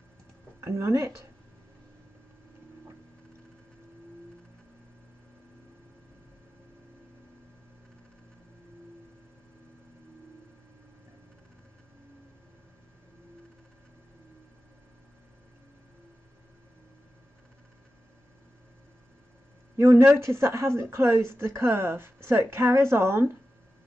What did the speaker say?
And run it. You'll notice that hasn't closed the curve, so it carries on.